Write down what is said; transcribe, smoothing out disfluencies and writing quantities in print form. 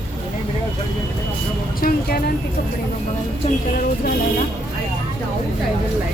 चंक्याला आणि ते कपडे बघा, चंक्याला रोज घालायला.